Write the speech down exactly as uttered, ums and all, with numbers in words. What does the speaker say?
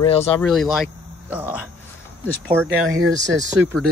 Rails. I really like uh, this part down here that says Super Duty.